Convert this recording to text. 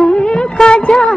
का।